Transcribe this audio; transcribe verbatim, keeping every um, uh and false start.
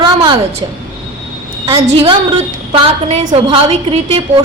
કરવામાં આવે છે. આ જીવામૃત પાકને સ્વાભાવિક રીતે.